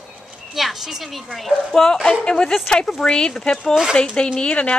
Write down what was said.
Yeah, she's going to be great. Well, and with this type of breed, the pit bulls, they need a